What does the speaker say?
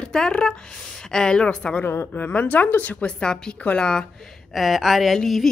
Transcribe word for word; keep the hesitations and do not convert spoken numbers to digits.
Terra, eh, loro stavano eh, mangiando, c'è questa piccola eh, area living.